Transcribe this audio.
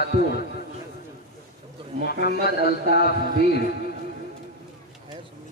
Latur, Mohammed Altaf Beed.